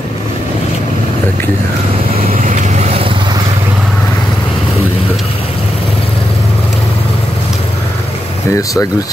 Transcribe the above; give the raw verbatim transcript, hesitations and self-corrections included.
Aqui. Linda. Essa.